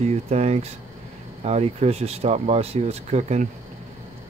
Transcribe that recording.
You, thanks. Howdy, Chris, just stopping by to see what's cooking.